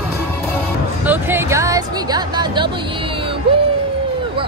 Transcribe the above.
Okay guys, we got that W. Woo! We're